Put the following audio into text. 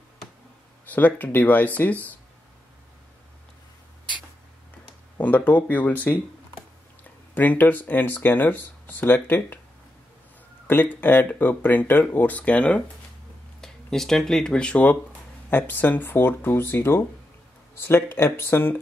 Select devices. On the top you will see printers and scanners. Select it. Click add a printer or scanner. Instantly it will show up Epson 420. Select Epson.